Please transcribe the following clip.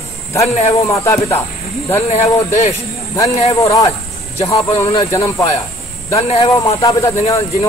धन्य है वो माता पिता, धन्य है वो देश, धन्य है वो राज जहाँ पर उन्होंने जन्म पाया। धन्य है वो माता पिता जिन्होंने।